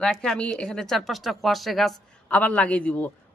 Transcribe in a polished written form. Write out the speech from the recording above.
রাখে আমি এখানে 4-5টা কোয়াশে গাছ আবার লাগিয়ে দিব।